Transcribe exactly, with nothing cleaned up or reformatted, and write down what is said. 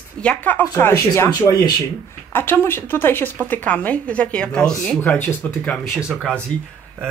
Jaka Wczoraj się okazja? skończyła jesień. A czemu tutaj się spotykamy? Z jakiej No okazji? słuchajcie, spotykamy się z okazji.